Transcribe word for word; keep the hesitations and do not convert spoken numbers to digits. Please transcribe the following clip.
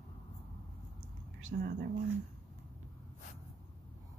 Here's another one.